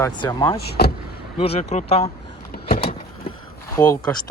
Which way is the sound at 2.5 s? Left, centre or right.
Centre.